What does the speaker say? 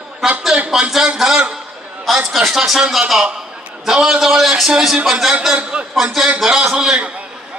प्रत्येक पंचायत घर आज कन्स्ट्रक्शन जाता. जवळ जवळ 180 पंचायत घरां आसली.